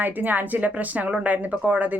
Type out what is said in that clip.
ആയിട്ട് ഞാൻ ചില പ്രശ്നങ്ങളുണ്ടായിരുന്നു. ഇപ്പോൾ കോടതി.